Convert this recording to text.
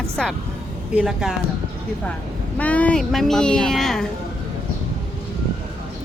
สัตว์ ปีละกาเหรอพี่ฟาง ไม่มาเมีย